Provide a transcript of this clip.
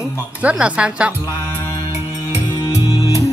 Rất là sang trọng.